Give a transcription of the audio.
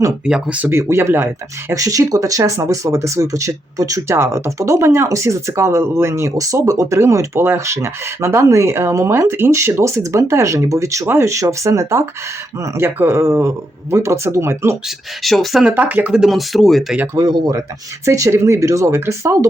Ну, як ви собі уявляєте. Якщо чітко та чесно висловити свої почуття та вподобання, усі зацікавлені особи отримують полегшення. На даний момент інші досить збентежені, бо відчувають, що все не так, як ви про це думаєте. Ну, що все не так, як ви демонструєте, як ви говорите. Цей чарівний бірюзовий кристал.